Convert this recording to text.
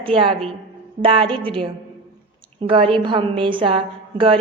27. દારિદ્ર્ય. ગરીબ હંમેશા ગરીબ.